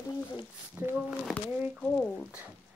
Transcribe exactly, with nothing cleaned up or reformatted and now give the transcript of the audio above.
It's still very cold.